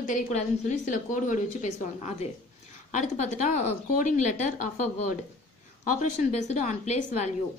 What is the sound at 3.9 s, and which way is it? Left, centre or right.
Speech, left.